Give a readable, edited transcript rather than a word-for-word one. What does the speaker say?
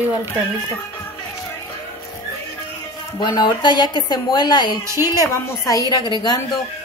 Al perrito. Bueno, ahorita ya que se muela el chile, vamos a ir agregando.